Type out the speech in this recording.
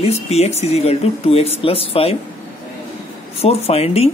Is px is equal to 2x plus 5. For finding